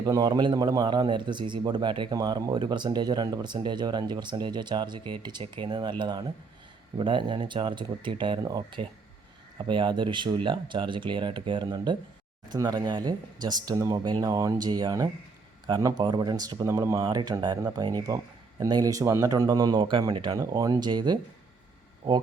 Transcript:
ഇപ്പോൾ നോർമലി നമ്മൾ മാറാൻ നേരത്ത് CC board ബാറ്ററിയൊക്കെ മാറുമ്പോൾ 1%-ഓ 2%-ഓ ഒരു 5%-ഓ ചാർജ് കയറ്റി ചെക്ക് ചെയ്യുന്നത് നല്ലതാണ്. ഇവിടെ ഞാൻ ചാർജ് കുത്തിയിട്ടായിരുന്നു. ഓക്കെ, അപ്പോൾ യാതൊരു ഇഷ്യൂ ഇല്ല, ചാർജ് ക്ലിയർ ആയിട്ട് കയറുന്നുണ്ട്. എന്ന് പറഞ്ഞാൽ ജസ്റ്റ് ഒന്ന് മൊബൈലിനെ ഓൺ ചെയ്യുകയാണ്. കാരണം power button strip നമ്മൾ മാറിയിട്ടുണ്ടായിരുന്നു. അപ്പോൾ ഇനിയിപ്പം എന്തെങ്കിലും ഇഷ്യൂ വന്നിട്ടുണ്ടോ എന്ന് നോക്കാൻ വേണ്ടിയിട്ടാണ് ഓൺ ചെയ്ത്.